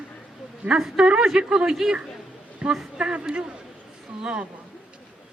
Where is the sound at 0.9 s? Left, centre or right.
Right.